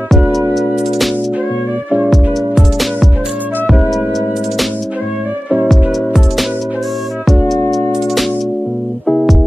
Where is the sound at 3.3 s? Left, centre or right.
Right.